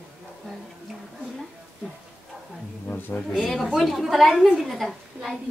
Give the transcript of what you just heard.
ए, बोइन्टी टिको त लगाइदिनु नि दिदीले त।